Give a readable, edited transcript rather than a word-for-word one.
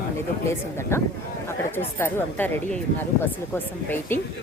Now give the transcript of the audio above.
అనేదో ప్లేస్ ఉందట, అక్కడ చూస్తారు. అంతా రెడీ అయి ఉన్నారు, బస్సుల కోసం వెయిటింగ్.